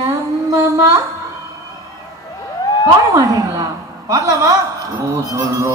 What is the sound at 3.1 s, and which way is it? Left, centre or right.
A woman's voice, right.